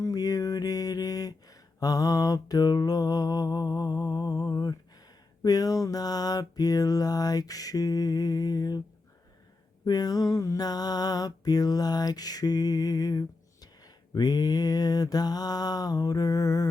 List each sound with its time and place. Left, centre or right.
0.0 s mantra: left
9.8 s mantra: left